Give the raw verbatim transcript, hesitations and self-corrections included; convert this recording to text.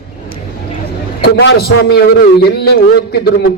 ಕುಮಾರಸ್ವಾಮಿ ಅವರು ಎಲ್ಲಿ ಹೋಗ್ತಿದ್ರು.